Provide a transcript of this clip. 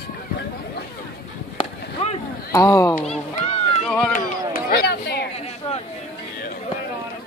Oh. Go Hunter. Out there.